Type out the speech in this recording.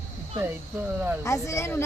இப்போ ஒரு ஆள். அசுரன்.